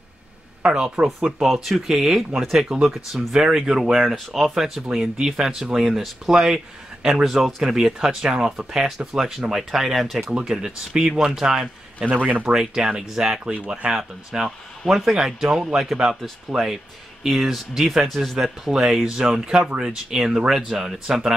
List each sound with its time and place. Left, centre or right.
1.0 s speech: right
1.4 s speech: centre
7.2 s speech: centre
12.1 s speech: right
12.5 s speech: centre
13.5 s speech: right
14.9 s speech: centre
18.7 s speech: centre